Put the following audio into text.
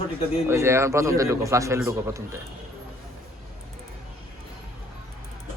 ওই যে এখন প্রথমতে ঢুকো, ফ্ল্যাশ ফাইলে ঢুকো প্রথমতে।